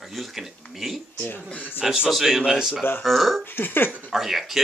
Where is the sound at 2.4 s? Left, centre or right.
Centre.